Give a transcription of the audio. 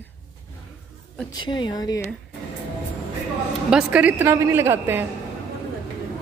अच्छे हैं यार ये। बस कर, इतना भी नहीं लगाते हैं।